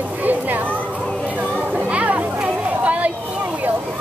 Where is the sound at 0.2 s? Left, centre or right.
Right.